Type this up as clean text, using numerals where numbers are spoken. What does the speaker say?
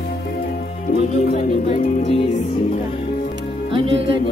Ɔno kɔ ne ma di sika. Ɔno.